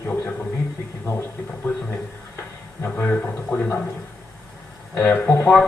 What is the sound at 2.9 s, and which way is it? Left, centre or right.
Speech, centre.